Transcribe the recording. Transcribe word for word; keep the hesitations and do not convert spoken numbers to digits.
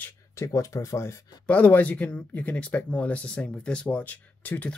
TicWatch Pro five. But otherwise, you can you can expect more or less the same with this watch, two to three.